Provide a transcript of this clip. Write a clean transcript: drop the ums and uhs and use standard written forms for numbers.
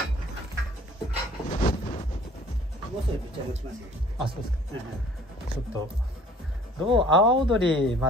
もうすぐ部長も来ますよ。あ、そうですか。ちょっとどう阿波踊りま。